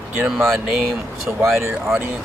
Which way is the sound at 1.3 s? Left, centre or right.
Right.